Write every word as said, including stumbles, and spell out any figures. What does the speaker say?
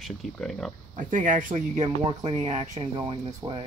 Should keep going up. I think actually you get more cleaning action going this way.